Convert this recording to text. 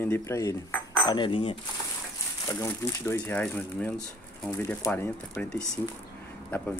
Vender pra ele. Panelinha. Pagamos R$ 22 mais ou menos. Vamos vender a 40, 45. Dá pra